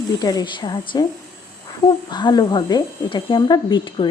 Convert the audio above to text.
বিটারের সাহায্যে খুব ভালোভাবে এটাকে আমরা বিট করে।